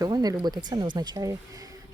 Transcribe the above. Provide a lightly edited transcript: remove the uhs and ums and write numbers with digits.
Ви не любите, це не означає.